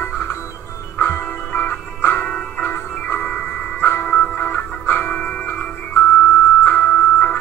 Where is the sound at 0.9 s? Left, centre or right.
Left.